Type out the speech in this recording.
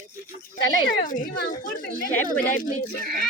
લઈ લો.